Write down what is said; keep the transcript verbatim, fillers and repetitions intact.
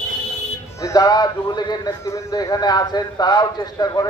যে যারা যুবলীগের নেতৃবৃন্দ এখানে আছেন তারাও চেষ্টা করে।